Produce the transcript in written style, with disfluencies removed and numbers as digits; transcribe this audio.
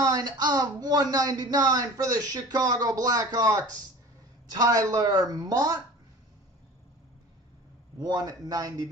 Of 199 for the Chicago Blackhawks, Tyler Motte. 199.